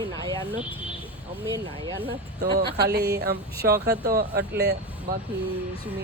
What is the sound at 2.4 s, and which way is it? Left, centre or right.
Speech, right.